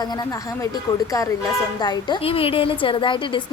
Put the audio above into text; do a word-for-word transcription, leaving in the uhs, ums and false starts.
അങ്ങനെ നഖം വെട്ടി കൊടുക്കാറില്ല സ്വന്തമായിട്ട്. ഈ വീഡിയോയിൽ ചെറുതായിട്ട് ഡിസ്നി.